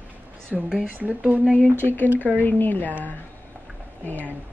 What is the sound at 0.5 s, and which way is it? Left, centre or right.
Speech, centre.